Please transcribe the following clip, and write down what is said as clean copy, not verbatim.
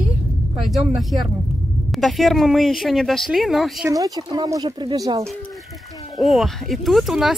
Пойдем на ферму. До фермы мы еще не дошли, но щеночек к нам уже прибежал. О, и тут у нас